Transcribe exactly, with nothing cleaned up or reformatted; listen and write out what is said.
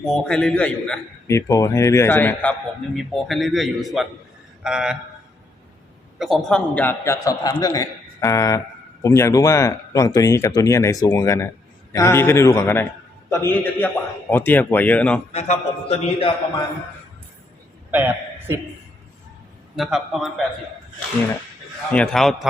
โปรให้เรื่อยๆอยู่นะ มีโปรให้เรื่อยๆใช่ไหม ครับผมยังมีโปรให้เรื่อยๆอยู่ส่วนอ่าเจ้าของห้องอยากอยากสอบถามเรื่องไหน อ่า ผมอยากรู้ว่าระหว่างตัวนี้กับตัวนี้อันไหนสูงกว่ากันนะอยากให้พี่ขึ้นให้ดูก่อนก็ได้ ตอนนี้จะเตี้ยกว่า อ๋อเตี้ยกว่าเยอะเนาะ นะครับผมตัวนี้จะประมาณแปดสิบนะครับ ประมาณแปดสิบ นี่แหละเนี่ยเท้าเท้า